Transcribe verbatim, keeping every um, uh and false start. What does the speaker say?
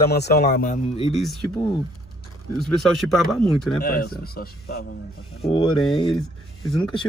Da mansão lá, mano. Eles, tipo... Os pessoal chipavam muito, né, parceiro? É, os pessoal chipavam mesmo pra caramba. Porém, eles, eles nunca chegaram.